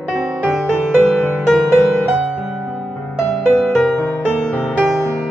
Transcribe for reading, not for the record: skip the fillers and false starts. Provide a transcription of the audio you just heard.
(no speech)